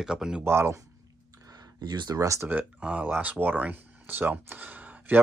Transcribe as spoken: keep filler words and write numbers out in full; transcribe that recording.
Pick up a new bottle, use the rest of it uh, last watering. So if you have